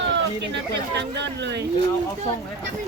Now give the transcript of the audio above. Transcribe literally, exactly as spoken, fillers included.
กินเต็มตังเดินเลย เอาเอาส่งเลย.